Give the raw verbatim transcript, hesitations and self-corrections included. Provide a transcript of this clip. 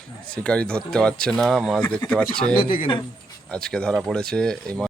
শিকারি ধরতে পারছে না, মাছ দেখতে পাচ্ছে। আজকে ধরা পড়েছে এই মাছ।